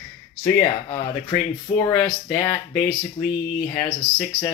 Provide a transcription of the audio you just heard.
So yeah, the Kraton Forest, that basically has a 6S